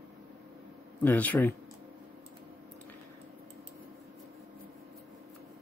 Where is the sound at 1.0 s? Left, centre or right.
Centre.